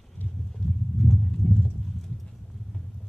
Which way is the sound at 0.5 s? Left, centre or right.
Centre.